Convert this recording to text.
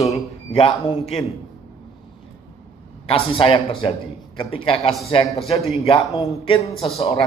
Nggak mungkin kasih sayang terjadi. Ketika kasih sayang terjadi, nggak mungkin seseorang.